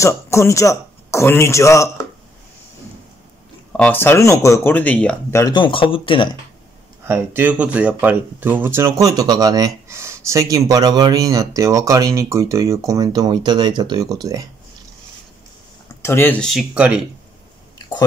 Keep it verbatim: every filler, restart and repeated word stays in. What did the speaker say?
さあ、こんにちは。こんにちは。あ、猿の声これでいいや。誰とも被ってない。はい。ということで、やっぱり動物の声とかがね、最近バラバラになって分かりにくいというコメントもいただいたということで、とりあえずしっかり声